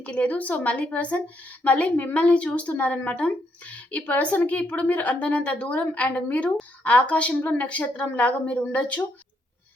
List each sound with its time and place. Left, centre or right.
0.0 s a woman's voice: left